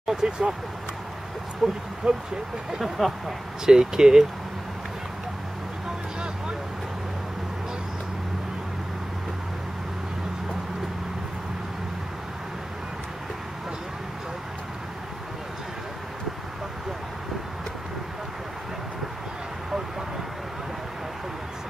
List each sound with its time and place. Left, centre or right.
0.0 s vehicle: centre
1.6 s speech: centre
2.8 s a sound: centre
3.6 s speech: right